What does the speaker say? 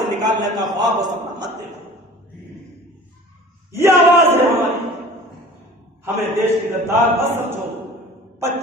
निकालने का ख्वाब और सपना मत देखो। ये आवाज है हमारी। हमें देश की गद्दार मत समझो।